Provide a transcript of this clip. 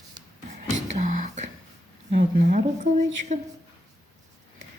Ось так. Одна рукавичка.